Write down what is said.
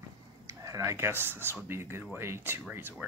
And I guess this would be a good way to raise awareness.